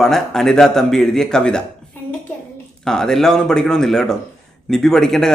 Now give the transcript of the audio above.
ആണ് അനിത തമ്പി എഴുതിയ കവിത. അതെല്ലാം ഒന്നും പഠിക്കണമെന്നില്ല കേട്ടോ, നിബി പഠിക്കേണ്ട.